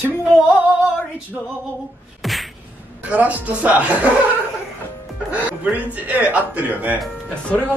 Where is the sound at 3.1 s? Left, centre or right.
Right.